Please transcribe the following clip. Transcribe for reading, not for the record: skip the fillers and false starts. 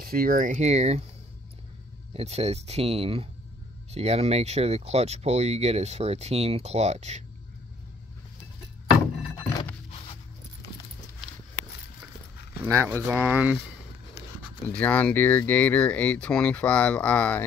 See right here, it says team. So you got to make sure the clutch puller you get is for a team clutch. And that was on the John Deere Gator 825i.